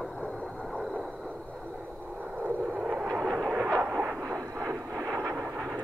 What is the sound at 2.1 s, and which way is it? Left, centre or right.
Vehicle, right.